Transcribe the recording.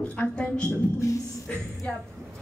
Attention, please. Yep.